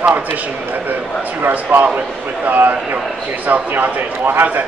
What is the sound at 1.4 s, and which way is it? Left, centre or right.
Speech, right.